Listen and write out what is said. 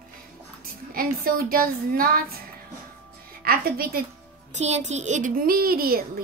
And so it does not activate the TNT immediately.